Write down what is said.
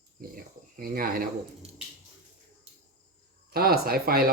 นี่ครับผมง่ายๆนะครับผม ถ้าสายไฟเรา